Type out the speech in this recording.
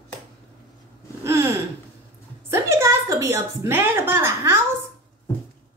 Some of you guys could be up mad about a house.